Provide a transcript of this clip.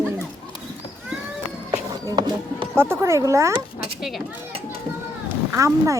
এগুলা কত করে এগুলা? 5 টাকা। আম না।